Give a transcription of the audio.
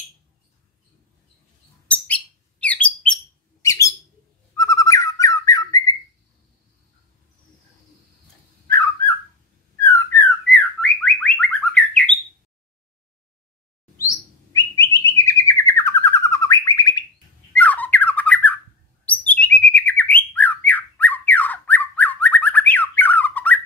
(no speech)